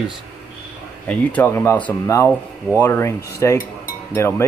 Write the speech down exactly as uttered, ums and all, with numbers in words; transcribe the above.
And you talking about some mouth-watering steak that'll make